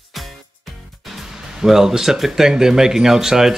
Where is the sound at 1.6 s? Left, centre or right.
Centre.